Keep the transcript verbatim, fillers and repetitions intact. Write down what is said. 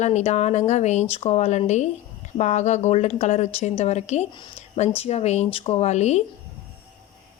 నిదానంగా వేయించుకోవాలండి. బాగా గోల్డెన్ కలర్ వచ్చేంత వరకు మంచిగా వేయించుకోవాలి.